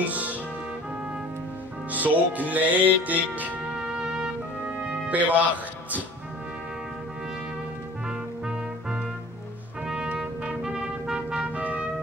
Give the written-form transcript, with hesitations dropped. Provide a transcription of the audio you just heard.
So gnädig bewacht.